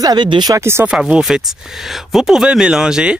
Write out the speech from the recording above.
Vous avez deux choix qui s'offrent à vous, au fait. Vous pouvez mélanger.